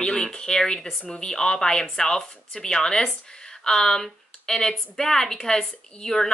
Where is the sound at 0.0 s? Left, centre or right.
Centre.